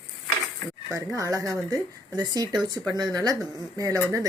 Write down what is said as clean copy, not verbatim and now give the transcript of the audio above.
பாருங்கள், அழகாக வந்து அந்த சீட்டை வச்சு பண்ணதுனால அந்த மேலே வந்து அந்த